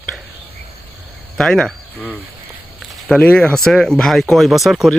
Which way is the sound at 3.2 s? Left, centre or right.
Left.